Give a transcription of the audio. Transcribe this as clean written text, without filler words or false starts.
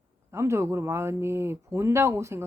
남자 얼굴을 많이 본다고 생각.